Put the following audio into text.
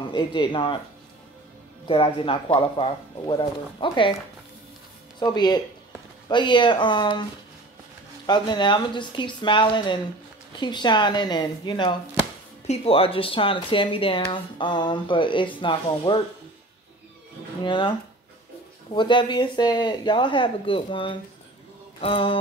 It did not, that I did not qualify or whatever. Okay. So be it. But yeah, other than that, I'm gonna just keep smiling and keep shining, and you know, people are just trying to tear me down, but it's not gonna work, you know. With that being said, y'all have a good one.